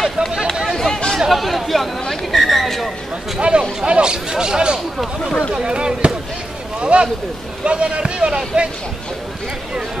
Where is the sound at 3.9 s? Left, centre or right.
Right.